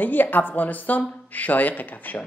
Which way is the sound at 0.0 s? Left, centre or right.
Left.